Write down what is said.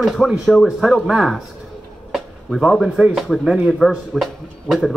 2020 show is titled Masked. We've all been faced with many adversity.